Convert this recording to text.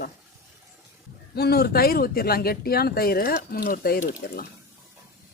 300 தயிர் ஊற்றிடலாம். கெட்டியான தயிர் 300 தயிர் ஊற்றிடலாம்.